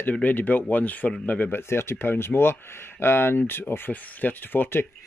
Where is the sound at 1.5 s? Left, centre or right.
Left.